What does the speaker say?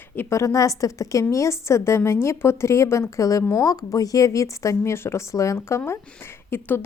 І перенести в таке місце, де мені потрібен килимок, бо є відстань між рослинками, і туди.